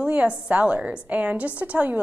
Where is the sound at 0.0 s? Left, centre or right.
Centre.